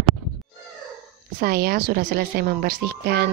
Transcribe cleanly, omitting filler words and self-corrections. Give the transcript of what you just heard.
Saya sudah selesai membersihkan.